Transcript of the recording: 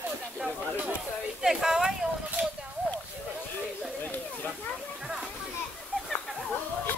で、可愛い方のこうちゃんを。